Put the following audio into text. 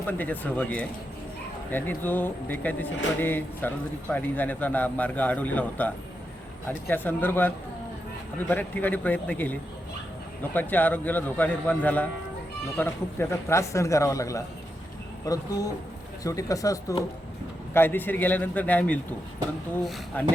पण त्याच्यात सहभागी आहे. त्यांनी जो बेकायदेशीरपणे सार्वजनिक पाणी जाण्याचा मार्ग अडवलेला होता आणि त्या संदर्भात आम्ही बऱ्याच ठिकाणी प्रयत्न केले. लोकांच्या आरोग्याला धोका निर्माण झाला, लोकांना खूप त्याचा त्रास सहन करावा लागला. परंतु शेवटी कसं असतो, कायदेशीर गेल्यानंतर न्याय मिळतो, परंतु अन्याय.